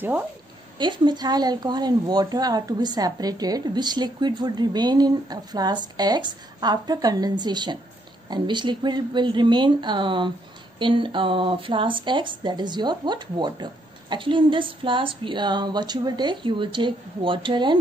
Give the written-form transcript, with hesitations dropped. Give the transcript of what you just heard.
If methyl alcohol and water are to be separated, which liquid would remain in flask X after condensation, and which liquid will remain in flask X? That is your what? Water. Actually in this flask, what you will take? You will take water and